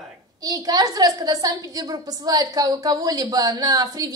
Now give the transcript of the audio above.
И каждый раз, когда Санкт-Петербург посылает кого-либо на free.